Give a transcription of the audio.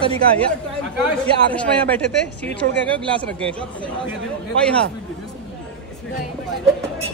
तरीका ये आकाश भाई यहाँ बैठे थे, सीट छोड़ के गए, गिलास रख गए भाई। हाँ।